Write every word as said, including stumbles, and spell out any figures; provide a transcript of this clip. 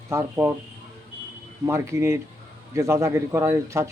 তারপর মার্কিনের যে দাদাগিরি করার ইচ্ছা।